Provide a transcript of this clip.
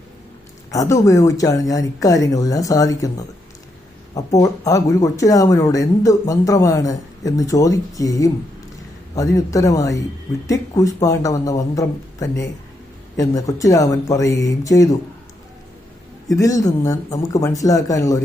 അതുപയോഗിച്ചാണ് ഞാൻ ഇക്കാര്യങ്ങളെല്ലാം സാധിക്കുന്നത്. അപ്പോൾ ആ ഗുരു കൊച്ചുരാമനോട് എന്ത് മന്ത്രമാണ് എന്ന് ചോദിക്കുകയും അതിനുത്തരമായി വിട്ടിക്കൂഷ്മാണ്ഡം എന്ന മന്ത്രം തന്നെ എന്ന് കൊച്ചുരാമൻ പറയുകയും ചെയ്തു. ഇതിൽ നിന്ന് നമുക്ക് മനസ്സിലാക്കാനുള്ള ഒരു